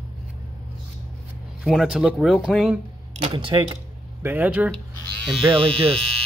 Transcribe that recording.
If you want it to look real clean, you can take the edger and barely just